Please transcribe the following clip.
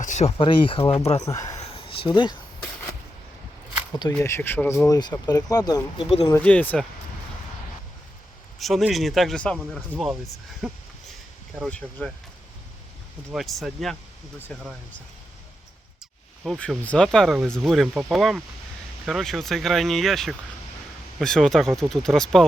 Все, переїхала обратно сюди. Ото ящик, що розвалився, перекладуємо і будемо надіятися, що нижній так же само не розвалиться. Короче, вже у 2 часа дня досі граємося. В общем, затарились з горем пополам. Короче, оцей крайній ящик ось отак от тут розпав.